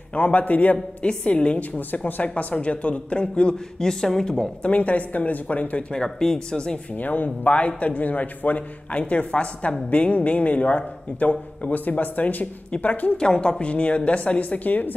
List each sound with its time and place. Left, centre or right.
0.1 s a man's voice: left
1.0 s a woman's voice: left
1.8 s a woman's voice: left; by 4.5 s centre
4.6 s a woman's voice: left
6.0 s speech: centre
7.0 s a man's voice: left
13.2 s a woman's voice: centre; by 15.0 s left